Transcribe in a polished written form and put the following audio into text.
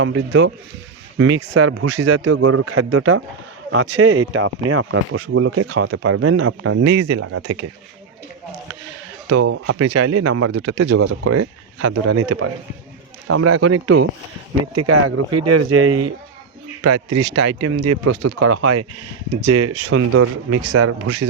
সমৃদ্ধ মিক্সার ভুসি জাতীয় গরুর খাদ্যটা আছে, এটা আপনি আপনার পশুগুলোকে খাওয়াতে পারবেন আপনার নিজ এলাকা থেকে। তো আপনি চাইলে নাম্বার দুটোতে যোগাযোগ করে খাদ্যটা নিতে পারেন। আমরা এখন একটু মৃত্তিকা অ্যাগ্রোফিডের যেই প্রায় 30টা আইটেম দিয়ে প্রস্তুত করা হয় যে সুন্দর মিক্সার ভুসি।